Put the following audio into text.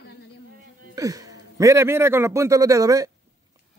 Mire, mire, con la punta de los dedos, ve.